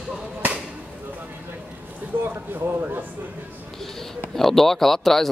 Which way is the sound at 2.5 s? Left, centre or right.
Right.